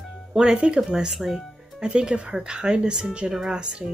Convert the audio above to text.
When I think of Leslie, I think of her kindness and generosity.